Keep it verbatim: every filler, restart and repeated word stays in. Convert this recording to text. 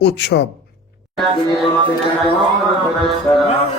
উৎসব। তিনি বলতে।